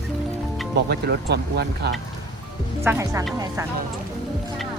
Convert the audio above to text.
บอกว่าจะลดความอ้วนค่ะ สั่งให้สันสั่งให้สัน